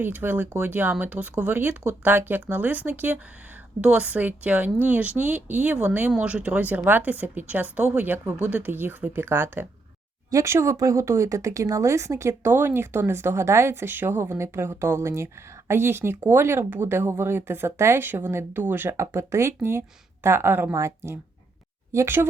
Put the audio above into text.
Беріть великого діаметру сковорідку, так як налисники досить ніжні і вони можуть розірватися під час того, як ви будете їх випікати. Якщо ви приготуєте такі налисники, то ніхто не здогадається, з чого вони приготовлені, а їхній колір буде говорити за те, що вони дуже апетитні та ароматні. Якщо ви